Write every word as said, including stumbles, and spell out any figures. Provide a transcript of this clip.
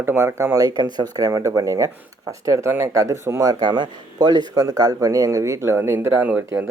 மட்டும் மறக்காமல் like and subscribe மட்டும் பண்ணிடுங்க. ஃபஸ்ட்டு எடுத்தோடனே கதிர் சும்மா இருக்காமல் போலீஸ்க்கு வந்து கால் பண்ணி எங்கள் வீட்டில் வந்து இந்திரான்னு ஒருத்தி வந்து.